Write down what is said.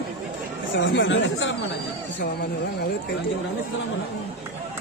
Salaman. Salaman aja. Salaman heula ngalit kayak itu. Urang salaman.